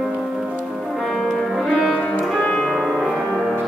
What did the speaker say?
(no speech)